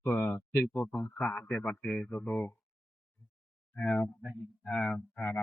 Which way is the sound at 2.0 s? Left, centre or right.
Left.